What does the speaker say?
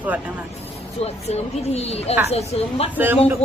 สวดยังไง สวดเสริมพิธี สวดเสริมวัตถุมงคล